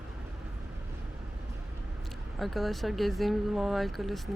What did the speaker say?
Arkadaşlar, gezdiğimiz Wawel Kalesi'ni